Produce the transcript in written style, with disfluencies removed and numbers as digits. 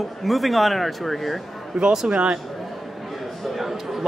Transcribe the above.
Moving on in our tour here, we've also got